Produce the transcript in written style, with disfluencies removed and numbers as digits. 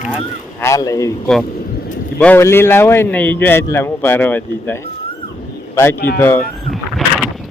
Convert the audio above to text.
હાલે એવી કોક બહુ લીલા હોય ને એ જો એટલા ઊભા રહેવા દીધા, બાકી તો.